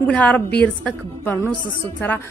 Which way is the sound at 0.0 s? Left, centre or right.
Centre.